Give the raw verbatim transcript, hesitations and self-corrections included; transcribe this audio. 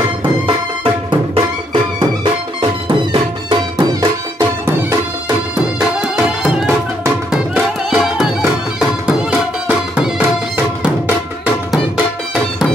(no speech)